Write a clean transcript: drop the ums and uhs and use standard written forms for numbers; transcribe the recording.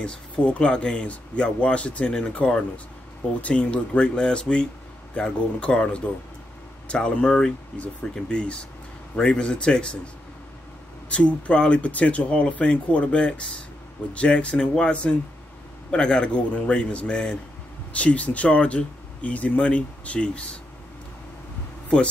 4 o'clock games, we got Washington and the Cardinals. Both teams looked great last week. Got to go with the Cardinals, though. Kyler Murray, he's a freaking beast. Ravens and Texans. Two probably potential Hall of Fame quarterbacks with Jackson and Watson. But I got to go with the Ravens, man. Chiefs and Charger. Easy money, Chiefs. For